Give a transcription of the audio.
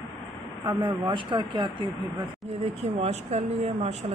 अब मैं वॉश करके आती हूँ फिर बस। ये देखिए वॉश कर लिया माशाल्लाह।